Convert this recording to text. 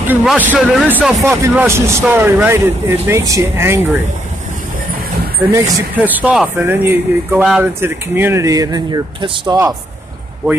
In Russia, there is no fucking Russian story, right? It makes you angry. It makes you pissed off. And then you go out into the community and then you're pissed off. Well,